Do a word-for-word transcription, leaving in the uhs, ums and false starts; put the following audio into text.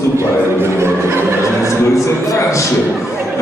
Вступає, транслюється дальше.